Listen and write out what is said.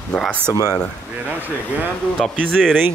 Nossa, mano. Verão chegando. Topzera, hein?